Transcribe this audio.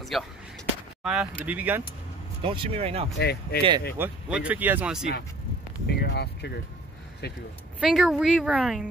Let's go. Maya, the BB gun. Don't shoot me right now. Hey, hey, hey. What trick you guys want to see? No. Finger off trigger. Safety rule. Finger rewind.